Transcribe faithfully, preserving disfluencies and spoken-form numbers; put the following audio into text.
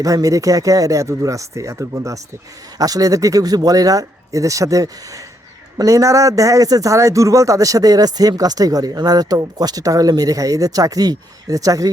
ভাই মেরে খেয়ে খেয়ে এরা এত দূর আসতে, এত দূর পর্যন্ত আসতে। আসলে এদেরকে কেউ কিছু বলে না। এদের সাথে মানে এনারা দেখা গেছে যারাই দুর্বল তাদের সাথে এরা সেম কাজটাই করে। এনারা তো কষ্টের টাকা হলে মেরে খায়। এদের চাকরি, এদের চাকরি।